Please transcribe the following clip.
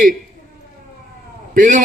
పేద.